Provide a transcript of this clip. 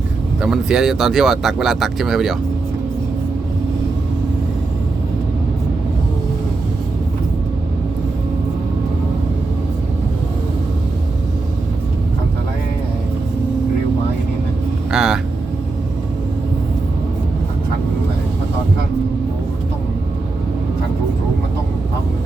แต่มันเสียตอนที่ว่าตักเวลาตักใช่ไหมครับพี่เดียว คันสไลด์เร็วไปนี่นะ อ่า คันไหนมาตอนขั้นโอ้มันต้องคันสูงๆมันต้องทำ